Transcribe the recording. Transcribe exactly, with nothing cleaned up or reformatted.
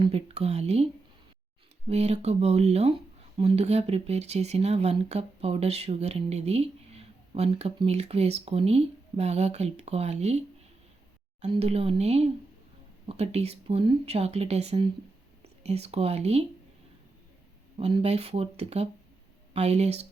పెట్టుకోవాలి. వేరొక బౌల్లో ముందుగా ప్రిపేర్ చేసిన one cup powder sugar అండి ఇది, one cup milk వేసుకొని బాగా కలుపుకోవాలి. అందులోనే ఒక tea spoon chocolate essence వేసుకోవాలి. One by fourth cup oil వేసుకో.